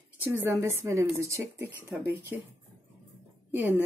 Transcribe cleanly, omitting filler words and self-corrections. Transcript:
İçimizden besmelemizi çektik tabii ki. Yiyenler.